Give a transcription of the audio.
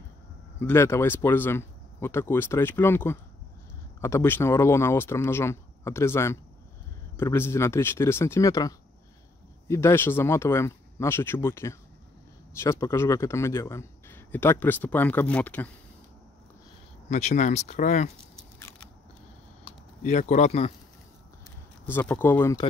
Для этого используем вот такую стрейч-пленку. От обычного рулона острым ножом отрезаем приблизительно 3-4 сантиметра. И дальше заматываем наши чубуки. Сейчас покажу, как это мы делаем. Итак, приступаем к обмотке. Начинаем с краю и аккуратно запаковываем.